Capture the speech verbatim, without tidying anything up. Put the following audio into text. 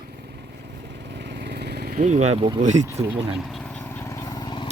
อุ้ยว่าบ่เบยตัวบ่หัน